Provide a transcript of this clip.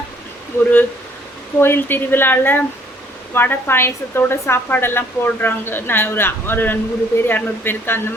ஒரு கோயில் திருவிழாவில் வடை பாயசத்தோட சாப்பாடெல்லாம் போடுறாங்க. நான் ஒரு 100 பேர் 200 பேருக்கு அந்த.